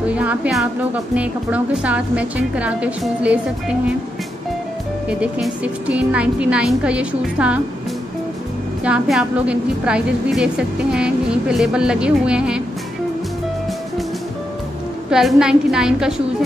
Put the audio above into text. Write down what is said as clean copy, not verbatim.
तो यहाँ पे आप लोग अपने कपड़ों के साथ मैचिंग करा के शूज़ ले सकते हैं। ये देखें 1699 का ये शूज़ था। यहाँ पे आप लोग इनकी प्राइजेस भी देख सकते हैं, यहीं पे लेबल लगे हुए हैं। 1299 का शूज़।